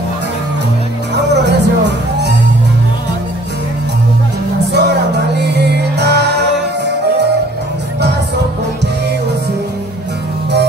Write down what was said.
Vámonos, recio. Las horas más lindas las paso contigo, sí.